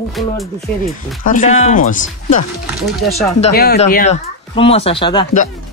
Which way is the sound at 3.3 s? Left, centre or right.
Left.